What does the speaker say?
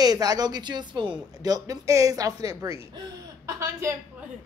Eggs. I go get you a spoon. Dump them eggs off of that bread. I'm just playing.